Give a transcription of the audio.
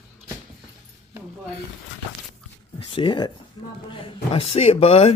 My buddy. I see it. My buddy. I see it, bud.